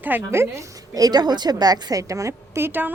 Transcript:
থাকবে। এটা হচ্ছে ব্যাক সাইডটা, মানে পেটানো।